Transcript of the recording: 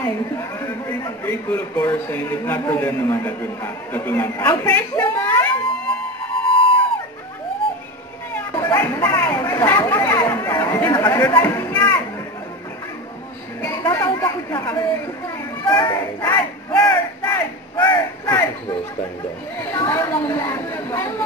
Grateful, of course, and if not for them naman, that will not happen. Ang fresh naman! First time! First time! Tataob ako dyan. First time! First time! First time! First time daw.